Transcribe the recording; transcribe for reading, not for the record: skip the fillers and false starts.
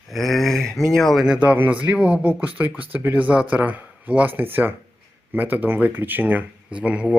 Міняли недавно з лівого боку стойку стабілізатора. Власниця методом виключення звангувала.